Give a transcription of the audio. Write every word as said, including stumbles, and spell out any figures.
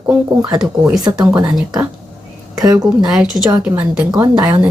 꽁꽁 가두고 있었던 건 아닐까? 결국 날 주저하게 만든 건 나였는지.